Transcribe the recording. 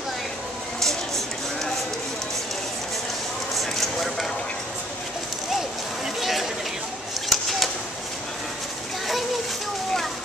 And what about Dinosaur.